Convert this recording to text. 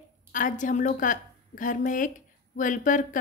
आज हम लोग का घर में एक वेलफेयर।